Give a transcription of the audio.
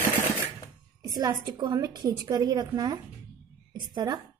इस इलास्टिक को हमें खींच कर ही रखना है इस तरह।